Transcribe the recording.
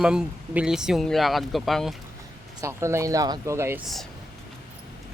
Mabilis yung lakad ko, pang sakto lang yung lakad ko, guys.